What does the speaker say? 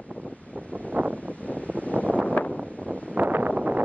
(no speech)